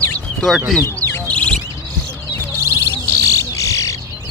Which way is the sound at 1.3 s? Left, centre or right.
Centre.